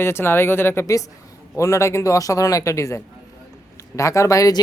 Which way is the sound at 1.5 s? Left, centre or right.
Left.